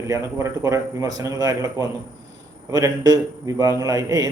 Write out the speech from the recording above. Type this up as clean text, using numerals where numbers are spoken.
എന്നൊക്കെ പറഞ്ഞിട്ട് കുറേ വിമർശനങ്ങൾ കാര്യങ്ങളൊക്കെ വന്നു. അപ്പോൾ രണ്ട് വിഭാഗങ്ങളായി.